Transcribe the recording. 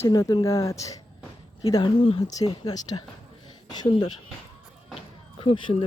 নতুন গাছ, কি দারুণ হচ্ছে গাছটা, সুন্দর, খুব সুন্দর।